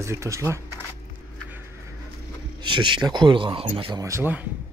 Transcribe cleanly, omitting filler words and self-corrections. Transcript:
Yurtdoshlar. Счетчик lar qo'yilgan, hurmatli obunachilar.